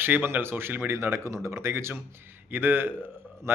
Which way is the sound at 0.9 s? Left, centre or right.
Right.